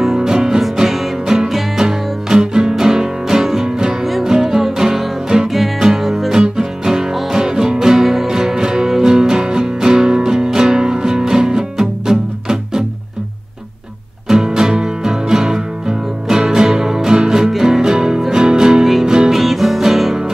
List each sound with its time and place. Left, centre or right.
0.0 s music: centre
14.2 s music: centre
19.3 s music: centre